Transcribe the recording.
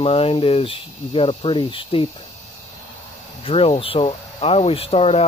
Mind is you got a pretty steep drill, so I always start out.